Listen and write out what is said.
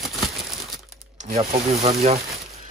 Ja powiem wam, ja